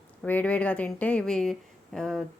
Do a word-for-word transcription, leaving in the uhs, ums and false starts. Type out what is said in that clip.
వేడివేడిగా తింటే ఇవి.